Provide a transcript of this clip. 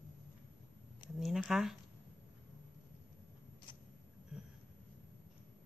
แบบนี้นะคะ